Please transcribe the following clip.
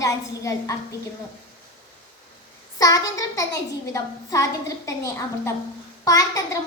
ആദരാഞ്ജലികൾ അർപ്പിക്കുന്നു. സ്വാതന്ത്ര്യം തന്നെ ജീവിതം, സ്വാതന്ത്ര്യം തന്നെ അമൃതം. പാരതന്ത്ര്യം.